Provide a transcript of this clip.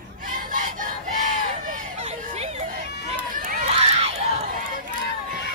And let the